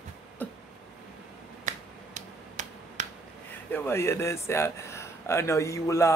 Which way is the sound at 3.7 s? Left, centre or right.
Centre.